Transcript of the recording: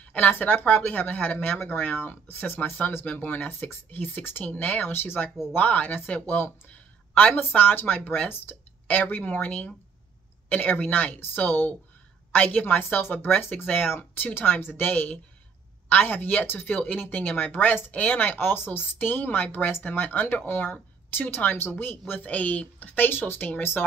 And I said, I probably haven't had a mammogram since my son has been born at 6. He's 16 now. And she's like, well, why? And I said, well, I massage my breast every morning and every night. So I give myself a breast exam 2 times a day. I have yet to feel anything in my breast. And I also steam my breast and my underarm 2 times a week with a facial steamer. So